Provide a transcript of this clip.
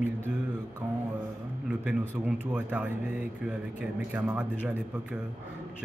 2002, quand Le Pen au second tour est arrivé et qu'avec mes camarades déjà à l'époque,